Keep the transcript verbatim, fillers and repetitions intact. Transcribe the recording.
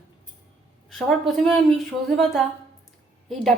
সবার প্রথমে আমি সজনে পাতা এই।